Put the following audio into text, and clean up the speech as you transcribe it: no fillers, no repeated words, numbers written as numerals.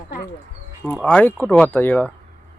आई कुठं होता येळा?